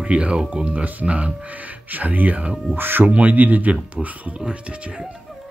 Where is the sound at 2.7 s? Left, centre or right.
Right.